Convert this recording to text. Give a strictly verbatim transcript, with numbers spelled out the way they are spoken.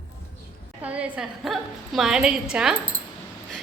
చేశాను, మా ఆయనకి ఇచ్చా.